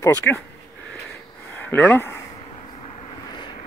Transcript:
Påske. Lørdag.